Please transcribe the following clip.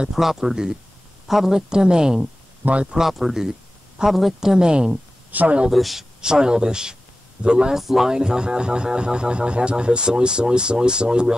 Property. Public domain. My property. Public domain. Childish, childish. The last line ha ha ha ha ha ha ha ha ha ha soy soy soy soy.